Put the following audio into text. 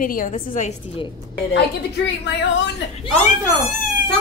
Video. This is Ice DJ. I get to create my own. Also,